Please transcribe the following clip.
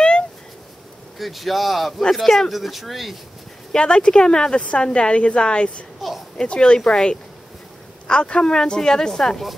Good job. Look at us under the tree. Yeah, I'd like to get him out of the sun, Daddy. His eyes. Oh, it's really bright. I'll come around to the other side.